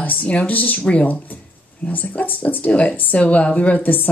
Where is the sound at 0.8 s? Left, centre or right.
Left.